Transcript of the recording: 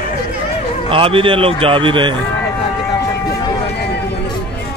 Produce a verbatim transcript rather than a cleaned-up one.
आ भी रहे हैं लोग, जा भी रहे हैं।